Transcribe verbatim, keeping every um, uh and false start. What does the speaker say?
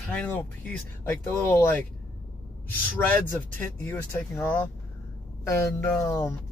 Tiny little piece, like the little like shreds of tint he was taking off. And um,